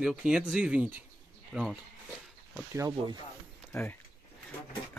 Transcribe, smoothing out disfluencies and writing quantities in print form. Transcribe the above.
Deu 520. Pronto. Pode tirar o boi. É.